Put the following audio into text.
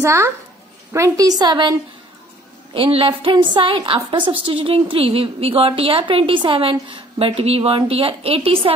Are 27. In left hand side, after substituting 3, we got here 27, but we want here 87.